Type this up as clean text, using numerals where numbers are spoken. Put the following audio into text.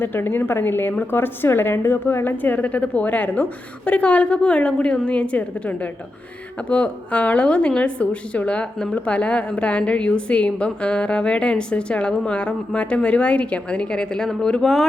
ഞാൻ പറഞ്ഞില്ലേ, നമ്മൾ കുറച്ച് വെള്ളം, 2 കപ്പ് വെള്ളം ചേർത്തിട്ടത് പോരായിരുന്നു, ഒരു 1/4 കപ്പ് വെള്ളം കൂടി ഒന്ന് ഞാൻ ചേർത്തിട്ടുണ്ട് കേട്ടോ. അപ്പോൾ അളവ് നിങ്ങൾ സൂക്ഷിച്ചോളുക. നമ്മൾ പല ബ്രാൻഡ് യൂസ് ചെയ്യുമ്പം റവയുടെ അനുസരിച്ച് അളവ് മാറ്റം വരുമായിരിക്കാം, അതെനിക്കറിയത്തില്ല. നമ്മൾ ഒരുപാട്